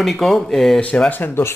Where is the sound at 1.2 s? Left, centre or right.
Left.